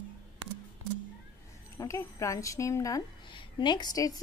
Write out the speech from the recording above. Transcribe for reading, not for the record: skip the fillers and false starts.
Okay, branch name done. Next is